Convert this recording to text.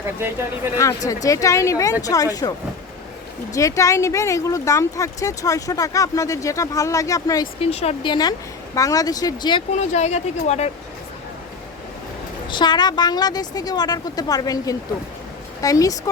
যেটা নেবেন। আচ্ছা, যেটাই নেবেন 600, যেটাই নেবেন এগুলোর দাম থাকছে 600 টাকা। আপনাদের যেটা ভাল লাগে আপনারা স্ক্রিনশট দিয়ে নেন। বাংলাদেশের যে কোনো জায়গা থেকে অর্ডার, সারা বাংলাদেশ থেকে অর্ডার করতে পারবেন কিন্তু, তাই মিস।